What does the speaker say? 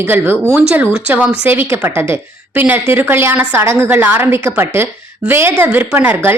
நிகழ்வு ஊஞ்சல் உற்சவம் சேவிக்கப்பட்டது. பின்னர் திருக்கல்யாண சடங்குகள் ஆரம்பிக்கப்பட்டு வேத விற்பனர்கள்